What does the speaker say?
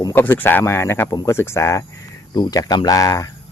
ผมก็ศึกษามานะครับ ผมก็ศึกษาดูจากตำรา